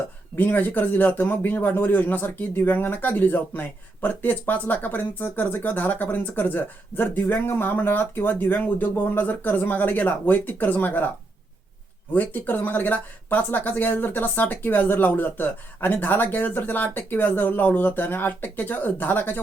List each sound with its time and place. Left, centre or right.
0.3 s a man's voice: left
12.1 s a man's voice: left